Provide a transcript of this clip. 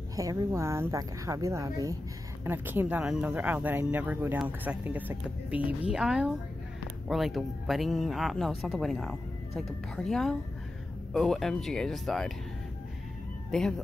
Hey everyone, back at Hobby Lobby, and I've came down another aisle that I never go down because I think it's like the baby aisle or like the wedding aisle. No, it's not the wedding aisle. It's like the party aisle. OMG, I just died. They have